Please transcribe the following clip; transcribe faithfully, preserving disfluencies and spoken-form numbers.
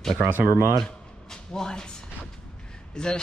The crossmember mod. What? Is that a